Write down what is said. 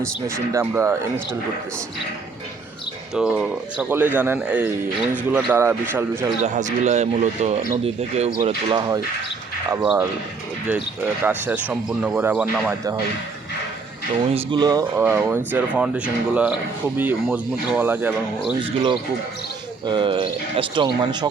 মেশিনটা আমরা ইনস্টল করতেছি। তো সকলেই জানেন এই উইন্সগুলোর দ্বারা বিশাল বিশাল জাহাজগুলো মূলত নদী থেকে উপরে তোলা হয়, আবার যে কাজ শেষ সম্পূর্ণ করে আবার নামাইতে হয়। তো উইন্সের ফাউন্ডেশনগুলো খুবই মজবুত হওয়া লাগে এবং উইন্সগুলো খুব স্ট্রং, মানে।